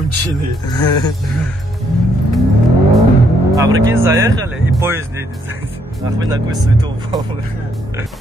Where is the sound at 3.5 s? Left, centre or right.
Centre.